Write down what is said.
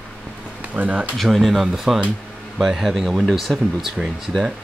Why not join in on the fun by having a Windows 7 boot screen? See that?